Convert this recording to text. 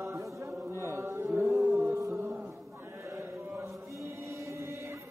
Nie, jeszcze nie.